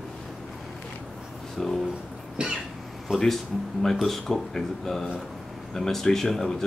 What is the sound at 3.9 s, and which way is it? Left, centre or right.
Speech, centre.